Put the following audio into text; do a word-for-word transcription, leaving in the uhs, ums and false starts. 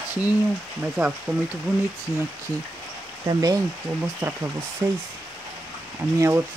Mas ó, ficou muito bonitinho aqui. Também vou mostrar pra vocês a minha outra.